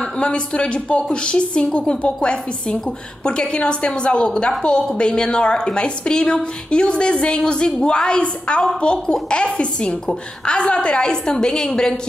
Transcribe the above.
Uma mistura de Poco X5 com Poco F5, porque aqui nós temos a logo da Poco, bem menor e mais premium, e os desenhos iguais ao Poco F5. As laterais também é em branquinho.